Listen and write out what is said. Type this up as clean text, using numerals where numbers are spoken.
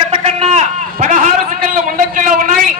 కన్నా 16 సెకండ్లు ముందంజలో ఉన్నాయి.